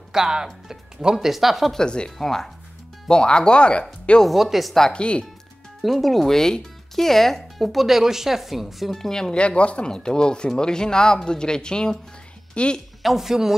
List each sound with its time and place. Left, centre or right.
0.1 s speech: centre
1.8 s speech: centre
4.2 s speech: centre
4.7 s speech: centre
5.8 s speech: centre; by 12.8 s left
13.0 s speech: centre